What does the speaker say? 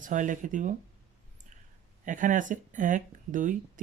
6 লিখে দিব। এখানে আছে 1 2।